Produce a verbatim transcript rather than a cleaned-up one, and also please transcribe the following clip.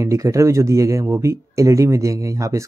Indicator भी जो दिए गए हैं वो भी L E D में दिए गए हैं। यहाँ पे।